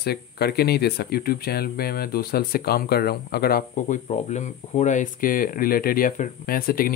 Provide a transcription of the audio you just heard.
से करके नहीं दे सकता। यूट्यूब चैनल में मैं 2 साल से काम कर रहा हूँ। अगर आपको कोई प्रॉब्लम हो रहा है इसके रिलेटेड या फिर मैं ऐसे टेक्निकल।